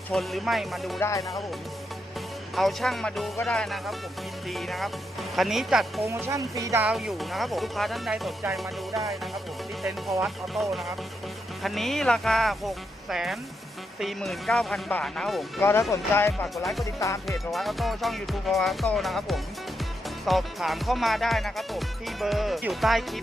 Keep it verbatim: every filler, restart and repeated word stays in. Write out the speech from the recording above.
ชนหรือไม่มาดูได้นะครับผม เอาช่างมาดูก็ได้นะครับ ผมยินดีนะครับคันนี้จัดโปรโมชั่นฟรีดาวน์อยู่นะครับผมลูกค้าท่านใดสนใจมาดูได้นะครับผมที่เต็นท์พวัตออโต้นะครับ คันนี้ราคา หกแสนสี่หมื่นเก้าพัน บาทนะครับผมก็ถ้าสนใจฝากกดไลค์กดติดตามเพจพวัตออโต้ช่อง YouTube พวัตออโต้นะครับผม สอบถามเข้ามาได้นะครับผมที่เบอร์อยู่ใต้คลิป